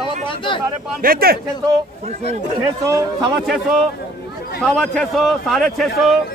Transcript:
525, 550, 600, 600, 625, 625, 650।